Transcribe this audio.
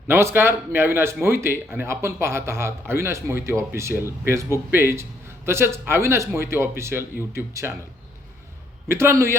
नमस्कार, मी अविनाश मोहिते आणि आपण पाहत आहात Avinash Mohite official Facebook page तसेच Avinash Mohite official YouTube channel. मित्रांनो, या